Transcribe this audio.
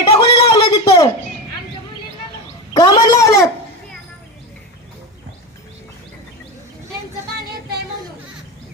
कोणी लावलं तिथं? का म्हण लावल्यात? त्यांचं पाणी येतंय म्हणून.